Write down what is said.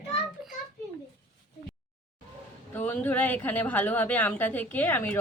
তো বন্ধুরা, এখানে ভালোভাবে আমটা থেকে আমি